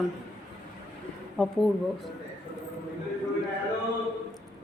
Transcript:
অপূর্ব।